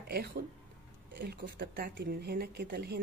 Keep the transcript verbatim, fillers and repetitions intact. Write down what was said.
اخد الكفتة بتاعتي من هنا كده لهنا.